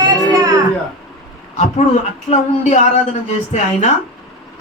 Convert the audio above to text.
అప్పుడు అట్లా ఉండి ఆరాధన చేస్తే ఆయన.